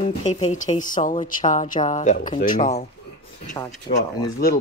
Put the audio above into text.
MPPT solar charger control. Charge controller. Right, and there's little